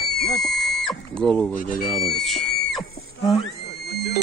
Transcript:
Golub od Beganovića.